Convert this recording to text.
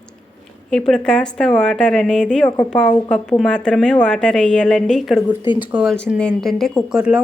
ఇప్పుడు కాస్త వాటర్ అనేది ఒక పావు కప్పు మాత్రమే వాటర్ వేయాలండి. ఇక్కడ గుర్తుంచుకోవాల్సింది ఏంటంటే కుక్కర్లో